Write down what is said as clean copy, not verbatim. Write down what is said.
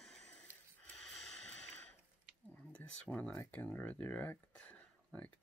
This one I can redirect like